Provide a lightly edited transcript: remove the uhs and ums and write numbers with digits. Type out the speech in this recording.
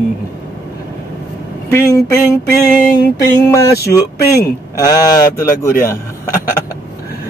Ping ping ping ping masuk ping. Ah, tu lagu dia.